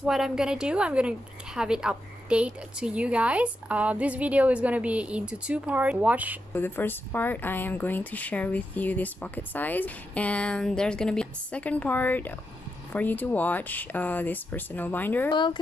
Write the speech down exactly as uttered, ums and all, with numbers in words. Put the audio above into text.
What I'm gonna do, I'm gonna have it update to you guys. Uh, this video is gonna be into two parts. Watch the first part. I am going to share with you this pocket size, and there's gonna be a second part for you to watch uh, this personal binder. Welcome.